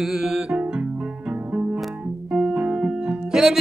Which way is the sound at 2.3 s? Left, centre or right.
Centre.